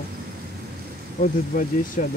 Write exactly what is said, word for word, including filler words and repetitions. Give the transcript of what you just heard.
Od dwudziestu do